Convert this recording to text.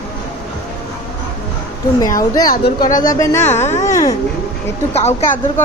একটু ম্যাওদের আদর করা যাবে না? একটু কাউকে আদর।